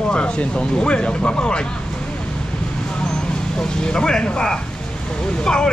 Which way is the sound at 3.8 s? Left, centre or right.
Centre.